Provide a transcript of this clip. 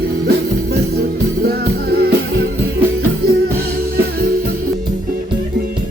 รักมาสุดแรง